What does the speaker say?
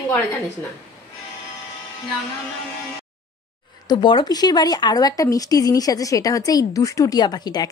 করে জানিস না। তো বড় পিসির বাড়ি আরও একটা মিষ্টি জিনিস আছে, সেটা হচ্ছে এই দুষ্টু টিয়া পাখিটা।